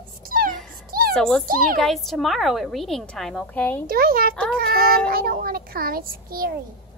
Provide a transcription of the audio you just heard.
Scary, scary, So we'll see you guys tomorrow at reading time, okay? Do I have to come? I don't want to come. It's scary.